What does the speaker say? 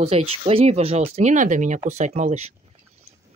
Зайчик, возьми, пожалуйста. Не надо меня кусать, малыш.